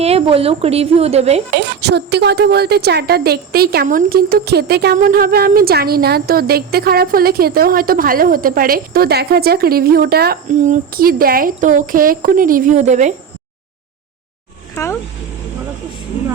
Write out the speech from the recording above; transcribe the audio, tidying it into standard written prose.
খেয়ে বলুক, রিভিউ দেবে। সত্যি কথা বলতে চাটা দেখতেই কেমন, কিন্তু খেতে কেমন হবে আমি জানি না। তো দেখতে খারাপ হলে খেতেও হয়তো ভালো হতে পারে। তো দেখা যাক রিভিউটা কি দেয়। তো খেয়ে এক্ষুনি রিভিউ দেবে। খাও।